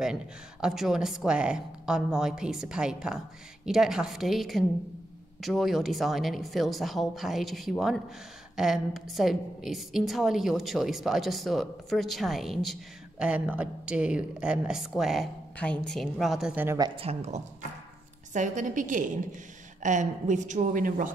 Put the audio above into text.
I've drawn a square on my piece of paper. You don't have to, you can draw your design and it fills the whole page if you want. So it's entirely your choice, but I just thought for a change, I'd do a square painting rather than a rectangle. So I'm going to begin with drawing a rocket.